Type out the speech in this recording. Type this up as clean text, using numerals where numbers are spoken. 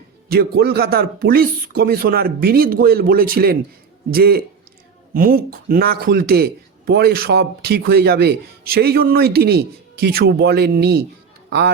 যে কলকাতার police commissioner বিনীত গোয়েল বলেছিলেন যে মুখ না খুলতে, পরে সব ঠিক হয়ে যাবে, সেই জন্যই তিনি কিছু বলেননি। আর।